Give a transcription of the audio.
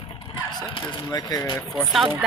Com certeza, o moleque é forte.